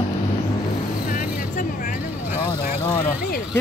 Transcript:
他呢，这么玩那么玩，玩累了。